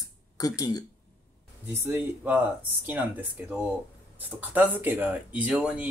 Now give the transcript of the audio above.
クッキング。自炊は好きなんですけど、ちょっと片付けが異常に。